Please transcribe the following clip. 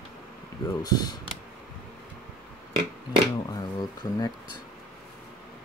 It goes. Now I will connect.